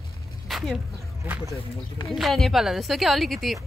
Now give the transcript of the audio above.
के हो? इन्डिया नेपालहरू जस्तो क्या अलिकति।